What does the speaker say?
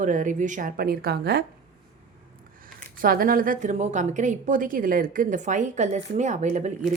ஒரு review share பண்ணியிருக்காங்க. So அதனால தான் திரும்பவும் காமிக்கிறேன். இப்போதைக்கு இதில் இருக்குது. இந்த 5 கலர்ஸுமே அவைலபிள்.